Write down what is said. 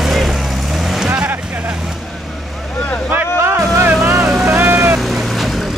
Vai lá, vai lá!